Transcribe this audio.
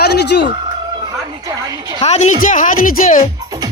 হাত নিচু, হাত নিচে, হাত নিচে।